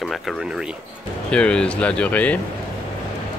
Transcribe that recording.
A macaronerie. Here is Ladurée.